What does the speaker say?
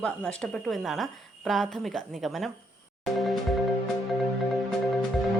നഷ്ടപ്പെട്ടു എന്നാണ് പ്രാഥമിക നിഗമനം.